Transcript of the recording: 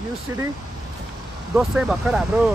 New city दोस्त चाहिँ भर्खर हाम्रो।